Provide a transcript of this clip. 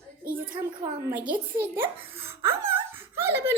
İyice tam kıvamına getirdim. Ama hala böyle.